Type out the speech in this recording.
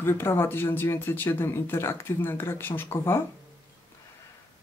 Wyprawa 1907, interaktywna gra książkowa.